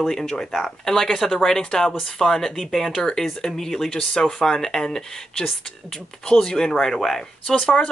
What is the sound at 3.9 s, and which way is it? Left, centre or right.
Speech, left.